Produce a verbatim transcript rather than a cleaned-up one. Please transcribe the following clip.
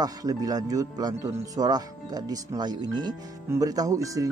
Lebih lanjut, pelantun suara Gadis Melayu ini memberitahu istrinya.